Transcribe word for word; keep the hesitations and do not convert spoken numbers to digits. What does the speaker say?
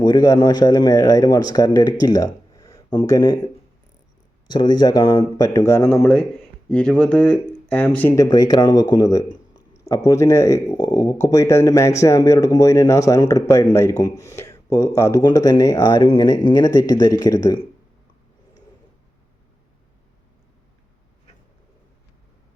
ഒരു കാരണവശാലും ഏഴായിരം വാട്ട്സ് കറണ്ട് എടുക്കില്ല. നമുക്കതിന് ശ്രദ്ധിച്ചാൽ കാണാൻ പറ്റും. കാരണം നമ്മൾ ഇരുപത് ആംസിന്റെ ബ്രേക്കറാണ് വെക്കുന്നത്. അപ്പോൾ തന്നെ ഒക്കെ പോയിട്ട് അതിന്റെ മാക്സിമം ആമ്പിയർ എടുക്കുമ്പോൾ അതിന് ആ സാധനം ട്രിപ്പായിട്ടുണ്ടായിരിക്കും. അപ്പോൾ അതുകൊണ്ട് തന്നെ ആരും ഇങ്ങനെ ഇങ്ങനെ തെറ്റിദ്ധരിക്കരുത്.